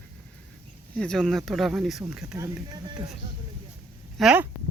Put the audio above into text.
এই জন্য এতটা পানি চুন খেতে এখন দেখতে পাচ্ছি। হ্যাঁ।